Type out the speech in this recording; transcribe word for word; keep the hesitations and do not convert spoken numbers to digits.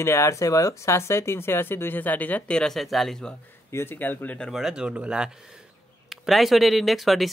आठ सय भयो, सात सय, तिन सय अस्सी, दुई सय साठी छ, तेह्र सय चालिस भयो। यो चाहिँ क्यालकुलेटरबाट जोड्नु होला। Price weighted index for.